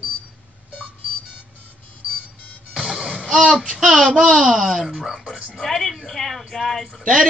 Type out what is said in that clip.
Oh, come on! That didn't count, guys. That